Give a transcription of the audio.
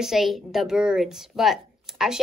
Say the birds, but actually.